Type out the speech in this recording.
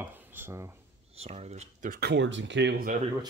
So sorry, there's cords and cables every which